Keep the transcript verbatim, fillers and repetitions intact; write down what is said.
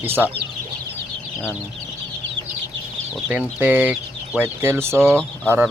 Pisa. Yan. Authentic, White Kelso, R R.